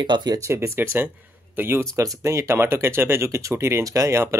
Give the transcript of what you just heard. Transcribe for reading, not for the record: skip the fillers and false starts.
काफ़ी अच्छे बिस्किट्स हैं, तो यूज़ कर सकते हैं। ये टमाटो केचप है जो कि छोटी रेंज का है, यहाँ पर।